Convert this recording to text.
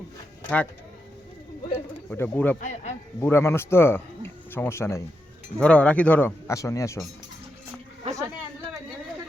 থাক, ওটা বুড়া বুড়া মানুষ তো, সমস্যা নাই। ধরো রাখি, ধরো, আসো, নিয়ে আসো।